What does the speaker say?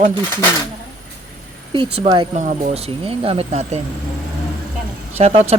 1DC Pete's Bike, mga bossing. Yan yung gamit natin. Shoutout sa